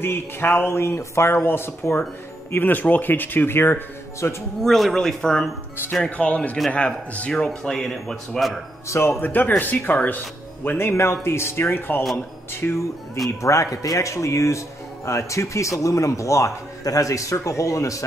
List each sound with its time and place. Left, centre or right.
0.0 s speech: left
4.6 s speech: centre
6.0 s speech: left; by 8.5 s centre
8.8 s speech: left
9.2 s speech: left
13.4 s speech: left